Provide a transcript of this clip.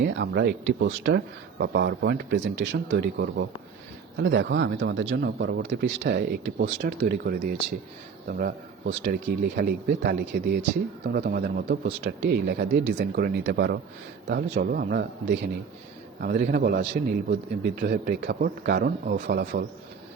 আমরা একটি পোস্টার বা power point presentation তৈরি করব। তাহলে দেখো, আমি তোমাদের জন্য পরবর্তী পৃষ্ঠায় একটি পোস্টার তৈরি করে দিয়েছি। তোমরা পোস্টারে কী লেখা লিখবে তা লিখে দিয়েছি। তোমরা তোমাদের মতো পোস্টারটি এই লেখা দিয়ে ডিজাইন করে নিতে পারো। তাহলে চলো আমরা দেখে নিই। আমাদের এখানে বলা আছে নীল বিদ্রোহের প্রেক্ষাপট, কারণ ও ফলাফল।